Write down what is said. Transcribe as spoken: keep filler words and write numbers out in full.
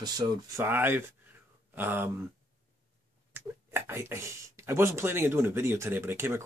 Episode five. Um, I, I, I wasn't planning on doing a video today, but I came across